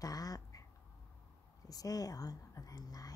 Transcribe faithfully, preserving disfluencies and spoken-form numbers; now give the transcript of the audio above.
Dark. You see it on and then light.